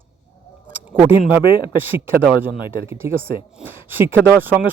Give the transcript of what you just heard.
কঠিনভাবে একটা শিক্ষা দেওয়ার জন্য এটা আর কি, ঠিক আছে? শিক্ষা দেওয়ার সঙ্গে।